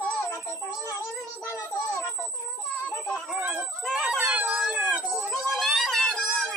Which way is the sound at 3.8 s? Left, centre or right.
Centre.